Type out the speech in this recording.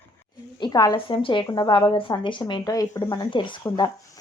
ఇక ఆలస్యం చేయకుండా బాబాగారి సందేశం ఏంటో ఇప్పుడు మనం తెలుసుకుందాం.